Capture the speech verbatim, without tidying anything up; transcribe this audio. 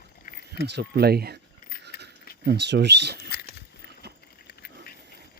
Ang supply. Ang source.